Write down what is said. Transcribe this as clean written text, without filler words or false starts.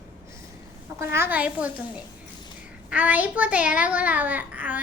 ఒకలాగా అయిపోతుంది. అవి అయిపోతాయి ఎలాగోలా.